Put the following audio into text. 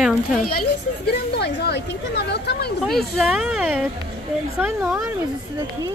É, e olha esses grandões, ó, 89 é o tamanho do bicho. Pois é, eles são enormes esses daqui.